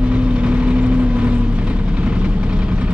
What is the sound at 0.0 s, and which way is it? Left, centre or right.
Vehicle, right.